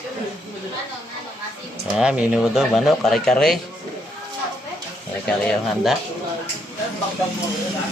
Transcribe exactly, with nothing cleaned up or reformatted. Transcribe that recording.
Ah, minudo, manok, kare-kare. Kare-kare yung handa.